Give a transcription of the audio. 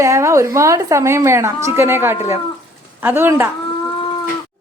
വേവാൻ ഒരുപാട് സമയം വേണം ചിക്കനെ കാട്ടിലും, അതുകൊണ്ടാ.